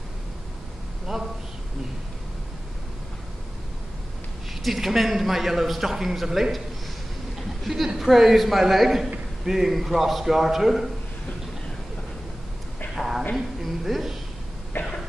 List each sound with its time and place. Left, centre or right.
1.0 s a sound: centre
4.6 s a man's voice: centre
7.6 s a woman's voice: centre
12.9 s a sound: centre
13.4 s a woman's voice: centre
14.7 s cough: left